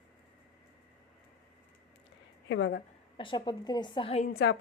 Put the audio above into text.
हे बघा, अशा पद्धतीने 6 इंच.